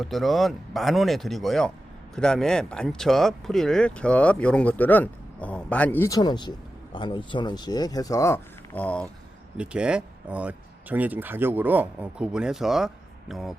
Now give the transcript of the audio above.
것들은 10,000원에 드리고요. 그 다음에 만첩, 프릴, 겹 이런 것들은 12,000원씩, 12,000원씩 해서 이렇게 정해진 가격으로 구분해서.